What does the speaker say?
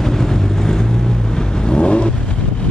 (no speech)